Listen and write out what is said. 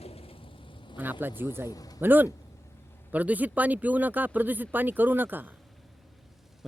आणि आपला जीव जाईल. म्हणून प्रदूषित पाणी पिऊ नका, प्रदूषित पाणी करू नका.